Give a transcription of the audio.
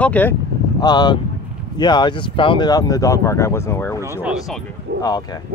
Okay. Yeah, I just found it out in the dog park. I wasn't aware it was yours. No, it's all good. Oh, okay.